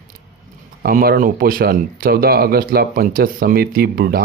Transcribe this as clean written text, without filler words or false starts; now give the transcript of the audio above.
आमरण उपोषण. 14 ऑगस्टला पंचायत समिती बुलढाणा.